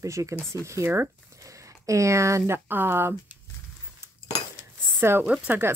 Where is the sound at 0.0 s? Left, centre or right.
Right.